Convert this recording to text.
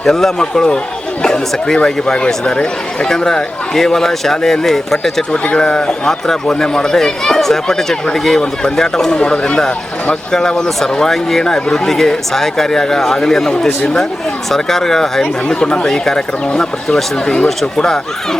ಎಲ್ಲ ಮಕ್ಕಳು ಒಂದು ಸಕ್ರಿಯವಾಗಿ ಭಾಗವಹಿಸಿದ್ದಾರೆ. ಯಾಕಂದ್ರೆ ಕೇವಲ ಶಾಲೆಯಲ್ಲಿ ಪಠ್ಯ ಚಟುವಟಿಕೆಗಳ ಮಾತ್ರ ಬೋಧನೆ ಮಾಡದೆ ಸಹಪಠ್ಯ ಚಟುವಟಿಕೆ ಒಂದು ಪಂದ್ಯಾಟವನ್ನು ಮಾಡೋದ್ರಿಂದ ಮಕ್ಕಳ ಒಂದು ಸರ್ವಾಂಗೀಣ ಅಭಿವೃದ್ಧಿಗೆ ಸಹಾಯಕಾರಿಯಾಗ ಆಗಲಿ ಅನ್ನೋ ಉದ್ದೇಶದಿಂದ ಸರ್ಕಾರ ಹಮ್ಮಿಕೊಂಡಂಥ ಈ ಕಾರ್ಯಕ್ರಮವನ್ನು ಪ್ರತಿ ವರ್ಷದಂತೆ ಈ ವರ್ಷವೂ ಕೂಡ.